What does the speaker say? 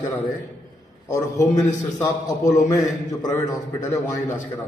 करा रहे और होम मिनिस्टर साहब अपोलो में जो प्राइवेट हॉस्पिटल है वहाँ इलाज करा।